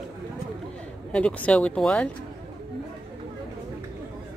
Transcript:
هادو كساوي طوال.